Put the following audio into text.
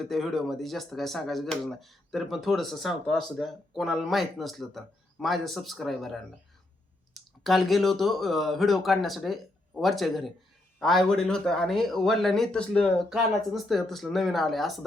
त्या व्हिडिओमध्ये जास्त काय सांगायची गरज नाही, तरी पण थोडंसं सांगतो, असू द्या कोणाला माहीत नसलं तर माझ्या सबस्क्रायबरांना. काल गेलो होतो व्हिडिओ काढण्यासाठी वरच्या घरी, आई वडील होतं आणि वडिलांनी तसलं कानाचं नसतं तसलं नवीन आलंय असं.